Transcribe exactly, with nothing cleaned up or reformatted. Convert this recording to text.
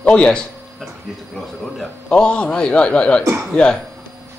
Oh, yes. That was just across the road there. Oh, right, right, right, right. Yeah.